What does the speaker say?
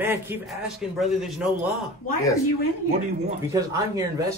Man, keep asking, brother. There's no law. Why are you in here? What do you want? Because I'm here investigating.